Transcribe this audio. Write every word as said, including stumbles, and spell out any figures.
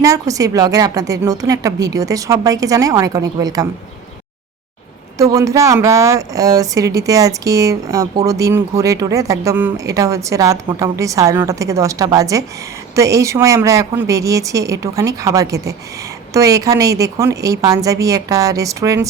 আর খুশি ব্লগের আপনাদের নতুন একটা ভিডিওতে সবাইকে জানাই অনেক অনেক welcome. তো বন্ধুরা, আমরা শিরডিতে আজকে পুরো দিন ঘুরে টুরে একদম এটা হচ্ছে রাত মোটামুটি সাড়ে নটা থেকে দশটা বাজে। তো এই সময় আমরা এখন বেরিয়েছি একটুখানি খাবার খেতে। তো এখানেই দেখুন এই পাঞ্জাবি একটা রেস্টুরেন্ট।